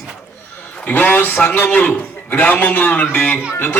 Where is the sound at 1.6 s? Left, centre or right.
Left.